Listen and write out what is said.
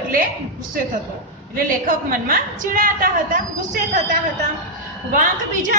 એટલે ગુસ્સે થતો. એટલે લેખક મનમાં ચીડાતા હતા, ગુસ્સે થતા હતા. વાંક બીજા.